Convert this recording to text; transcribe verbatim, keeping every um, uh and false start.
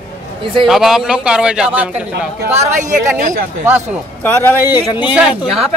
इसे अब आप लोग कार्रवाई चाहते हैं उनके खिलाफ? कार्रवाई ये करनी, बात सुनो, कार्रवाई ये करनी है यहाँ पे।